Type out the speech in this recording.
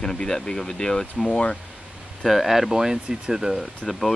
Gonna be that big of a deal. It's more to add buoyancy to the boat.